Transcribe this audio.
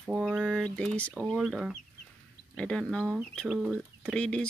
4 days old, or I don't know, 2-3 days.